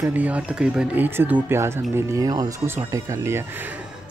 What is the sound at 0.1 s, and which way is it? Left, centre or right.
Speech, right.